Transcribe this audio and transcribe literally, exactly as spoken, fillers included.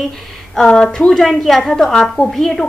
Through join किया था तो आपको भी ये।